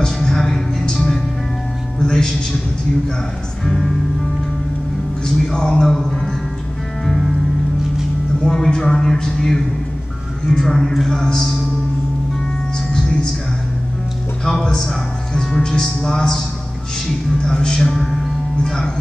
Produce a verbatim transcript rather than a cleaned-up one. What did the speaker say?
Us from having an intimate relationship with you, God. Because we all know, Lord, that the more we draw near to you, you draw near to us. So please, God, help us out, because we're just lost sheep without a shepherd, without you.